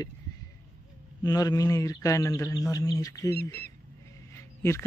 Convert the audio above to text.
இன்னொரு மீன் இருக்கா என்னன்னு தெரியல. இன்னொரு மீன் இருக்கு. இருக்கா?